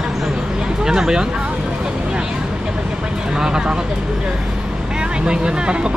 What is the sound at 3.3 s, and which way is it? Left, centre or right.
Speech, centre.